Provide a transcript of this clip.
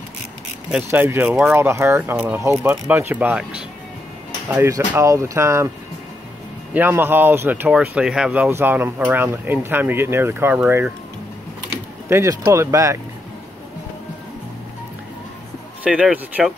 It saves you the world of hurt on a whole bunch of bikes. I use it all the time. Yamahas notoriously have those on them around anytime you get near the carburetor. Then just pull it back. See, there's the choke.